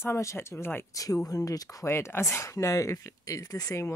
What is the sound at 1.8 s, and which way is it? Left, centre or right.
Speech, left.